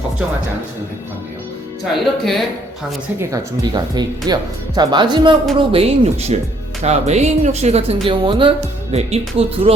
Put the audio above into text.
걱정하지 않으셔도 될 것 같네요. 자, 이렇게 방 3개가 준비가 되어 있고요. 자, 마지막으로 메인 욕실. 자, 메인 욕실 같은 경우는 네, 입구.